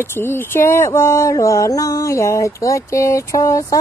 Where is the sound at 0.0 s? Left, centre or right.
Left.